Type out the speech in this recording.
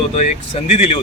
होतं, एक संधी दिली होती.